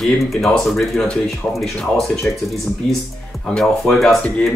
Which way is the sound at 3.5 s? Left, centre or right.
Centre.